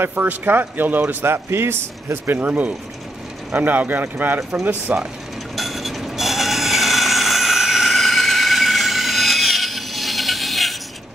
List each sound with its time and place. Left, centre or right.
0.0 s a man's voice: right
5.6 s train: centre